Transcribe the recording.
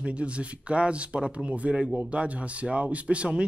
Medidas eficazes para promover a igualdade racial, especialmente